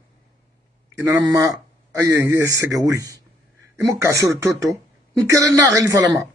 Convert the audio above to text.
I na na ma a ye sɛgɛ wuri. I mu Kassory toto. N keren na xili falama.